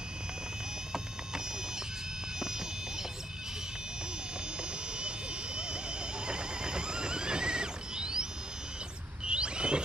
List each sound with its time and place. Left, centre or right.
2.4 s vehicle: centre
5.6 s neigh: right
9.2 s a sound: right